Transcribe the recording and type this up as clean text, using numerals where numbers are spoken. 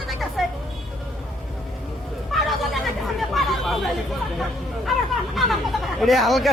এটা হালকা।